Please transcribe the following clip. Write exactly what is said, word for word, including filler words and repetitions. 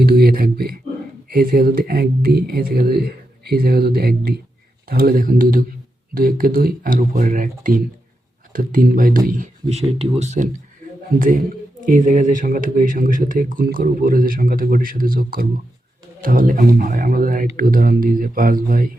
দুই এ থাকবে। এই জায়গায় যদি এক দিই, এই জায়গায় যদি এই জায়গায় যদি এক দিই, তাহলে দেখুন দুই দুই দুই একে দুই আর উপরের এক তিন, অর্থাৎ তিন বাই দুই। বিষয়টি বুঝছেন যে এই জায়গায় যে সংখ্যা থাকবে এই সংখ্যার সাথে গুণ করবো, উপরে যে সংখ্যা থাকবে ওটার সাথে যোগ করবো, তাহলে এমন হয়। আমরা যদি আরেকটু উদাহরণ দিই যে পাঁচ বাই।